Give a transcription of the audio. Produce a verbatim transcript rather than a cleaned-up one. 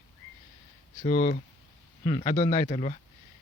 So ಹ್ಞೂ ಅದೊಂದು ಆಯ್ತಲ್ವ.